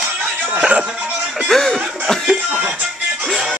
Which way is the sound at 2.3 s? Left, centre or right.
Right.